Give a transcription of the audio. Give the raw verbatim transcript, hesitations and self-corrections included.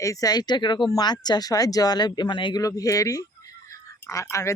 এই সাইডটা কিরকম মাছ চাষ হয় জলে, মানে এগুলো ভেরি। আর আগে।